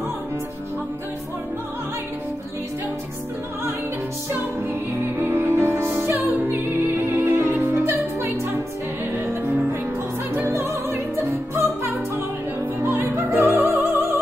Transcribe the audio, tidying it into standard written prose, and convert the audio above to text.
Arms hungered for mine, please don't explain. Show me, show me. Don't wait until wrinkles and lines pop out all over my brow.